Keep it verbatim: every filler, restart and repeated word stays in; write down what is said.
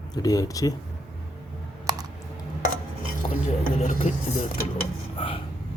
Ready ஆகிடுச்சு. கொஞ்சம் இதில் இருக்குது, இதை எடுத்துடலாம்.